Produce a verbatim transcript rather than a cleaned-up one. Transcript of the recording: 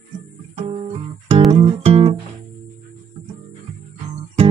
(no speech)